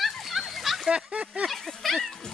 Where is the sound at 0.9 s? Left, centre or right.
Right.